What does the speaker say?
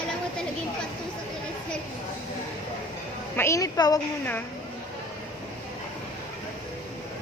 Alam mo talaga yung pantusok ni Rizal. Mainit pa, wag mo na.